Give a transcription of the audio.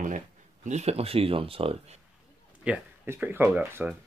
A minute. I'm just putting my shoes on, so yeah, it's pretty cold outside.